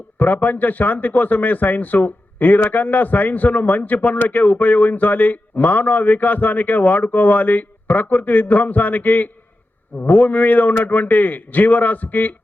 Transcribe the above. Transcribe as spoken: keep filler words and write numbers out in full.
ప్రపంచ శాంతి కోసమే సైన్సు. ఈ రకంగా సైన్సును మంచి పనులకే ఉపయోగించాలి, మానవ వికాసానికే వాడుకోవాలి. ప్రకృతి విధ్వంసానికి, భూమి మీద ఉన్నటువంటి జీవరాశికి.